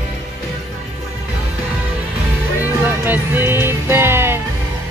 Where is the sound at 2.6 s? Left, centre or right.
Centre.